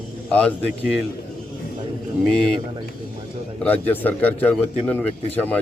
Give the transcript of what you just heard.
आज देखील मी राज्य सरकारच्या वतीनं, व्यक्तिशः.